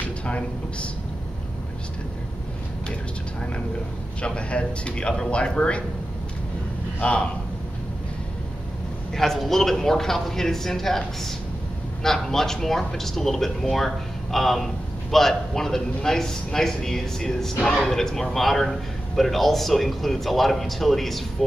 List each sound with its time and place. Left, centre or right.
0.2 s speech: left
4.2 s speech: left
7.0 s a man's voice: left
9.1 s a man's voice: centre